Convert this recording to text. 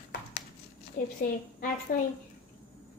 Oopsie. I accidentally.